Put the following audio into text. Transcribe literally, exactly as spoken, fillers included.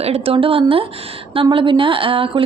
എടുത്തുകൊണ്ട് വന്ന് നമ്മൾ പിന്നെ കുളി.